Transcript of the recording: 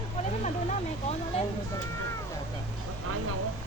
มาเล่นมาดูหน้าแม่ก่อนมาเล่น